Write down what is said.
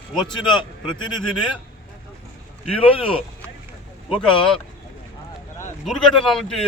వచ్చిన ప్రతినిధిని ఈరోజు ఒక దుర్ఘటన లాంటి.